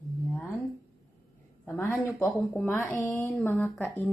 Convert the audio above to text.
Ayan. Samahan niyo po akong kumain, mga kain.